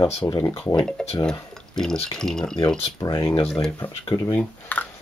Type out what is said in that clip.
Household hadn't quite been as keen at the old spraying as they perhaps could have been.